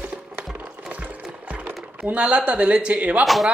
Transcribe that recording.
Una lata de leche evaporada.